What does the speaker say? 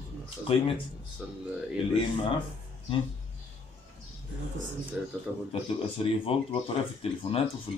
قيمة ال EMF 3 فولت. هتبقى 3 فولت. بطارية في التليفونات وفي.